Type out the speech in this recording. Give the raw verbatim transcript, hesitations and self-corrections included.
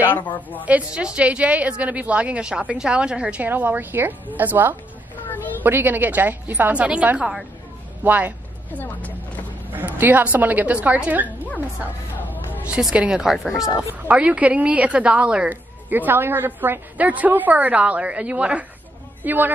Out of our vlog. It's just J J is gonna be vlogging a shopping challenge on her channel while we're here as well. Mommy. What are you gonna get, Jay? You found something fun? I'm getting a card. Why? Because I want to. Do you have someone to give this card to? Yeah, myself. She's getting a card for herself. Are you kidding me? It's a dollar. You're telling her to print. They're two for a dollar, and you want her. You want her.